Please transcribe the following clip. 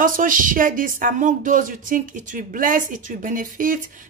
Also share this among those you think it will bless, it will benefit.